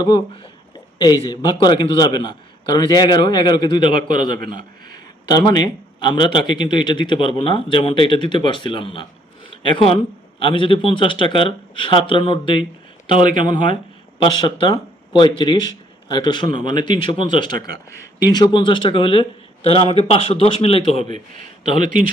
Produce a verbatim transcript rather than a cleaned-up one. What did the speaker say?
পারবো? এই যে ভাগ করা কিন্তু যাবে না, কারণ এই যে এগারো, এগারোকে দুইটা ভাগ করা যাবে না। তার মানে আমরা তাকে কিন্তু এটা দিতে পারবো না, যেমনটা এটা দিতে পারছিলাম না। এখন আমি যদি পঞ্চাশ টাকার সাতটা নোট দেই তাহলে কেমন হয়? পাঁচ সাতটা পঁয়ত্রিশ আর একটা শূন্য, মানে তিনশো পঞ্চাশ টাকা। তিনশো পঞ্চাশ টাকা হলে তাহলে আমাকে পাঁচশো দশ মিলাইতে হবে। তাহলে তিনশো।